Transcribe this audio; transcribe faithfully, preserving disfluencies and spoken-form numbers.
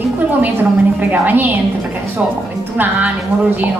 In quel momento non me ne fregava niente, perché insomma, ventuno anni, morosino.